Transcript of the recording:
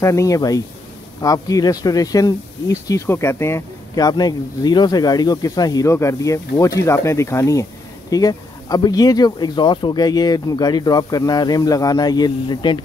नहीं है भाई, आपकी रेस्टोरेशन इस चीज़ को कहते हैं कि आपने ज़ीरो से गाड़ी को किस तरह हीरो कर दिया, वो चीज़ आपने दिखानी है, ठीक है। अब ये जो एग्जॉस्ट हो गया, ये गाड़ी ड्रॉप करना, रिम लगाना, ये टिंट।